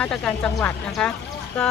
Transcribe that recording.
มาตรการจังหวัดนะคะ ก็